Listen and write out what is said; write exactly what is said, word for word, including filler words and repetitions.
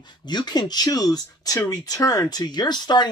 You can choose to return to your starting